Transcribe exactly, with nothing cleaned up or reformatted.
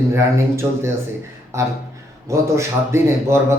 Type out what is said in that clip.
Running চলতে আছে। আর গত সাত দিনে বরবাদ।